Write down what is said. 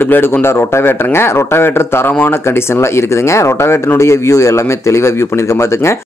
Blade கொண்ட ரொட்டாவேட்டருங்க. Rotavator தரமான கண்டிஷனில் இருக்குதுங்க. ரொட்டாவேட்டருடைய வியூ எல்லாமே தெளிவாக வியூ பண்ணியிருக்க பார்த்துங்க.